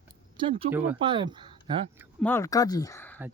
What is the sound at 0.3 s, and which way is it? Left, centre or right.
Speech, centre.